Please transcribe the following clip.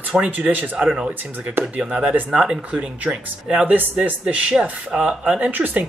22 dishes, I don't know, it seems like a good deal. Now that is not including drinks. Now the chef, an interesting